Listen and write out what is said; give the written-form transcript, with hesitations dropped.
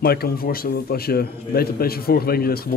Maar ik kan me voorstellen dat als je weet dat PSV vorige week niet heeft gewonnen.